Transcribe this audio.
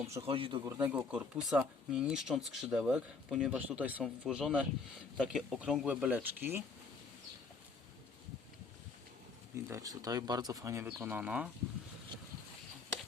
Przechodzi do górnego korpusa, nie niszcząc skrzydełek, ponieważ tutaj są włożone takie okrągłe beleczki. Widać tutaj, bardzo fajnie wykonana.